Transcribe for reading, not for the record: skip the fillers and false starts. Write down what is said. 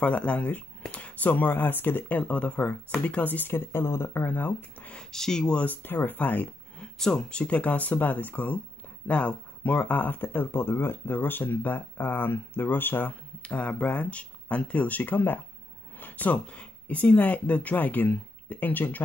For that language. So Moroha scared the hell out of her. So because he scared the hell out of her now, she was terrified. So she took a sabbatical. Now Moroha have to help out the Russia branch until she come back. So it seemed like the dragon, the ancient dragon.